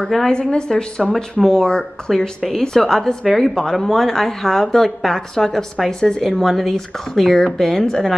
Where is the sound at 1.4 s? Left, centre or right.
Centre.